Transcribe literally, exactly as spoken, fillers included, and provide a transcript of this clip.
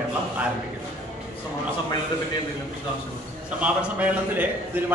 ആരംഭിക്കുന്നു. സമാപന സമ്മേളനത്തെ പറ്റി എന്തെങ്കിലും വിശദാംശങ്ങൾ? സമാപന സമ്മേളനത്തിലെ ഇതിൽ.